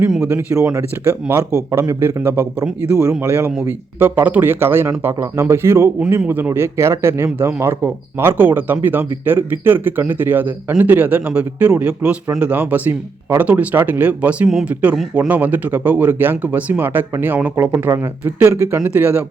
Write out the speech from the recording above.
முகுந்தன் ஹீரோவா நடிச்சிருக்க மார்க்கோ படம் எப்படி இருக்குன்னு தான் பார்க்க போறோம். இது ஒரு மலையாள மூவி. இப்போ படத்துடைய கதை என்னன்னு பார்க்கலாம். நம்ம ஹீரோ உன்னி முகுந்தனுடைய கேரக்டர் நேம் தான் மார்க்கோ. மார்க்கோவோட தம்பி தான் விக்டர். விக்டருக்கு கண்ணு தெரியாது. கண்ணு தெரியாத நம்ம விக்டருடைய க்ளோஸ் ஃப்ரெண்டு தான் வசீம். படத்தோடைய ஸ்டார்டிங்ல வசீமும் விக்டரும் ஒன்னா வந்துட்டு இருக்கப்ப ஒரு கேங்க்கு வசீமை அட்டாக் பண்ணி அவனை கொலை பண்றாங்க. விக்டருக்கு கண்ணு தெரியாது.